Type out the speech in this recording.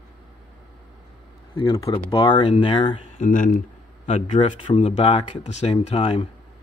I'm going to put a bar in there and then a drift from the back at the same time.